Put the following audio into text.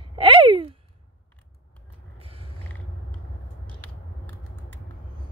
Hey!